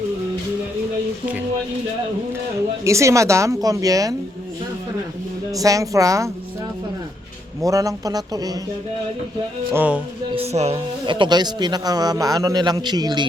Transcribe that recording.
Okay. Ici, madame, combien? 5 francs? Mura lang pala to eh. Oh, isa. Ito guys, pinaka maano nilang chili.